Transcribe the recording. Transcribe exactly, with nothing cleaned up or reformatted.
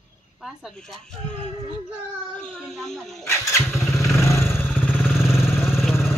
पासा बेटा।